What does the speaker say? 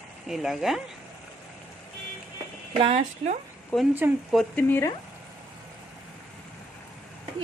ఇలాగా లాస్ట్లో కొంచెం కొత్తిమీర.